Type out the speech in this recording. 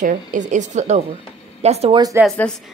Is flipped over. That's the worst. That's.